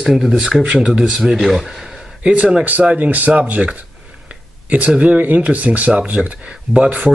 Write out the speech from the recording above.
In the description to this video. It's an exciting subject. It's a very interesting subject, but for